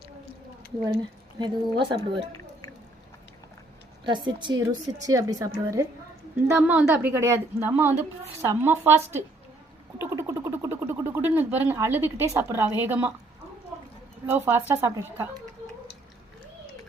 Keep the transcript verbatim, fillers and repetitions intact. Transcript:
இது பாருங்க, மெதுவாக சாப்பிடுவார், ரசித்து ருசித்து அப்படி சாப்பிடுவார். இந்த அம்மா வந்து அப்படி கிடையாது. இந்த அம்மா வந்து செம்ம fast. Good good good good good good good குட்டுன்னு பாருங்க, அழுதுகிட்டே சாப்பிட்றா வேகமாக. இவ்வளோ ஃபாஸ்ட்டாக சாப்பிட்டுட்டு இருக்கா.